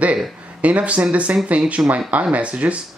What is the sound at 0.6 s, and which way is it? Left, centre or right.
Speech, right.